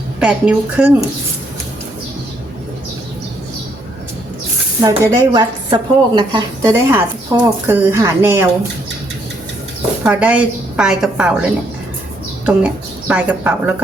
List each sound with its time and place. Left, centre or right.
0.2 s a woman's voice: centre
4.8 s a woman's voice: centre
10.0 s a woman's voice: centre